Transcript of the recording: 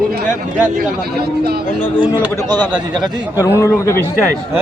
অন্য লোকের কথা কাছে দেখাচ্ছি। অন্য লোকটা বেশি চাইস।